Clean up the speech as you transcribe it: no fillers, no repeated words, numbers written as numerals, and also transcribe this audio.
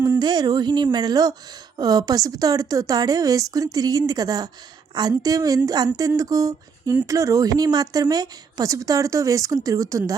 ముందే రోహిణి మెడలో పసుపు తాడే వేసుకుని తిరిగింది కదా. అంతెందుకు, ఇంట్లో రోహిణి మాత్రమే పసుపు తాడుతో వేసుకుని తిరుగుతుందా?